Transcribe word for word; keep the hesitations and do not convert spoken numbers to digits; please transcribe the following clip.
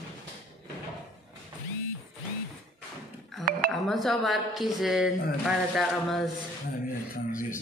Аман сау барып келсін Марат ағамыз. Әмин, айтқаныңыз келсін.